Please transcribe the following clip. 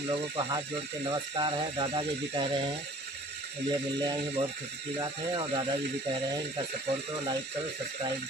लोगों को हाथ जोड़ के नमस्कार है। दादाजी भी कह रहे हैं ये मिलने आई हैं, बहुत खुशी की बात है। और दादाजी भी कह रहे हैं इनका सपोर्ट करो, लाइक करो, सब्सक्राइब।